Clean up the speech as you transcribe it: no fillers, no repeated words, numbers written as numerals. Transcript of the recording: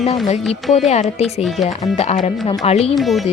எண்ணாமல் இப்போதே அறத்தை செய்க. அந்த அறம் நாம் அழியும் போது.